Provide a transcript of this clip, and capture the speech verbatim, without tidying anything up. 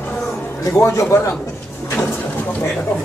Niko wajo barangu.